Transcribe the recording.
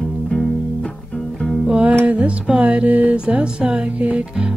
Why the spiders are psychic.